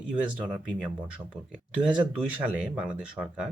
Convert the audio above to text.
US dollar premium bond সম্পর্কে। 2002 সালে বাংলাদেশ সরকার